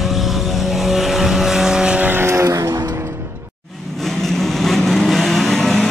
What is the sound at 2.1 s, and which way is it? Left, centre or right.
Vehicle, right.